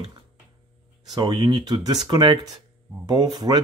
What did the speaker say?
So you need to disconnect both red